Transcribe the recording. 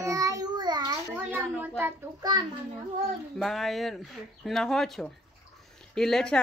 Ayudar, voy a montar tu cama mejor. Van a ir unas 8. Y le echan.